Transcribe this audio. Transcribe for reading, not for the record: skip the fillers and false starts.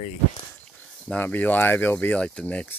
Not be live, it'll be like the next